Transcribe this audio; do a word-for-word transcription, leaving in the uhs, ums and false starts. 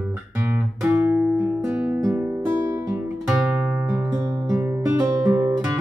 (no speech)